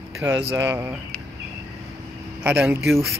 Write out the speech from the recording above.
Because I done goofed.